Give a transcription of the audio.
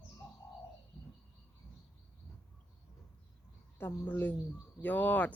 ตำลึงยอด